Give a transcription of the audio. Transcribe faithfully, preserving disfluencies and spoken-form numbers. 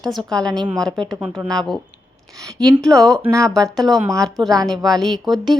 సుఖాలని మొరపెట్టుకుంటున్నావు. ఇంట్లో నా భర్తలో మార్పు రానివ్వాలి, కొద్దిగా.